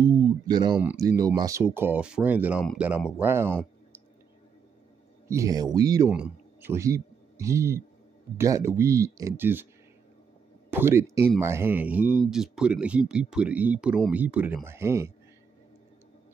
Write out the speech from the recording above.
That I'm, you know, my so-called friend that I'm around, he had weed on him. So he got the weed and just put it in my hand. He ain't just put it, he put it on me. He put it in my hand.